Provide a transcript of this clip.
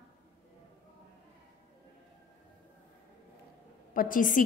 પછી.